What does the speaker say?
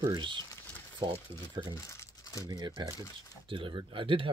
Fault that the freaking thing didn't get packaged, delivered. I did have.